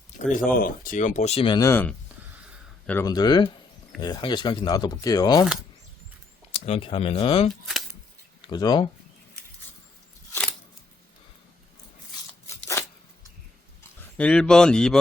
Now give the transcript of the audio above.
그래서 지금 보시면은 여러분들, 예, 한 개씩 한 개씩 놔둬 볼게요. 이렇게 하면은, 그죠? 1번, 2번.